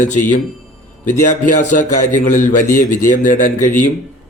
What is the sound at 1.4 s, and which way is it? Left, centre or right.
A man's voice, left.